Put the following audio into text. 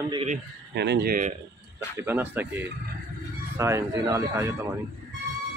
بگیری، یعنی اینجا تقریبا است که سای امزی نالی کاجو تمامی.